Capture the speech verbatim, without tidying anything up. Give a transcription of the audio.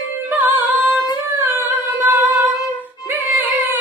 Bakına.